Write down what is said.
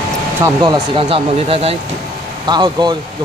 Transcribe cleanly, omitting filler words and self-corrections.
差唔多啦，時間差唔多，你睇睇，打開蓋。用。